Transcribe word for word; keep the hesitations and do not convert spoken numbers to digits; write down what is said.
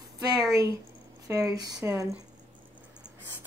Very, very soon.